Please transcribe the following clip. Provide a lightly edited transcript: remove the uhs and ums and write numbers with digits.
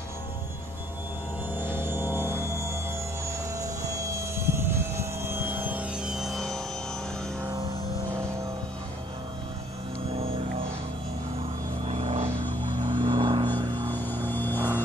(no speech)